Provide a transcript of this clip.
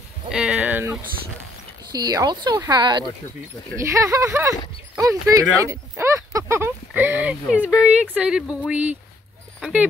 And he also had... Watch your feet, Michelle. Yeah. Oh, he's very excited. Oh, he's very excited, boy. Okay,